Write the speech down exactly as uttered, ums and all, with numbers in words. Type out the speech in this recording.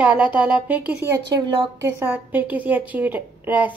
अल्लाह ताला फिर किसी अच्छे व्लॉग के साथ, फिर किसी अच्छी रेसिपी।